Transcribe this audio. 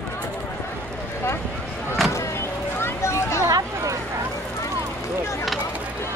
Huh? You have to.